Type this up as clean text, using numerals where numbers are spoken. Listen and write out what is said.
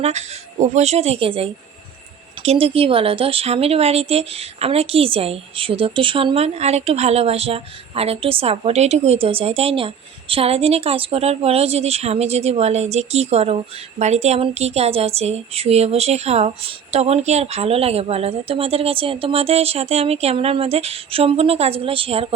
উপোসও থেকে যাই। কিন্তু কি বলো তো, স্বামীর বাড়িতে আমরা কী চাই? শুধু একটু সম্মান আর একটু ভালোবাসা আর একটু সাপোর্ট, এইটুকুই তো চাই, তাই না? সারাদিনে কাজ করার পরেও যদি স্বামী যদি বলে যে কী করো, বাড়িতে এমন কী কাজ আছে, শুয়ে বসে খাও, তখন কি আর ভালো লাগে বলো তো? তোমাদের কাছে, তোমাদের সাথে আমি ক্যামেরার মধ্যে সম্পূর্ণ কাজগুলো শেয়ার।